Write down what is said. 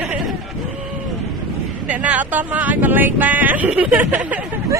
អ្នកណាអត់តមកអាចមកលេងបាន។